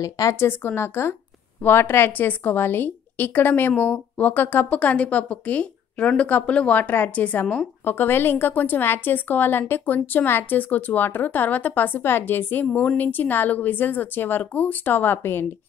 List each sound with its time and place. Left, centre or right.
0.0 s a woman's voice: left
0.4 s a woman's voice: left
4.7 s a woman's voice: centre
7.8 s a woman's voice: left